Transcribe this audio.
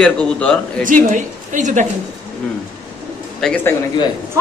কবুতর। জি ভাই, এই যে দেখেন। প্যাকেজ থাকবে নাকি ভাই?